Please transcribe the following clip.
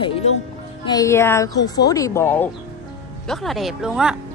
Thị luôn, ngay khu phố đi bộ rất là đẹp luôn á.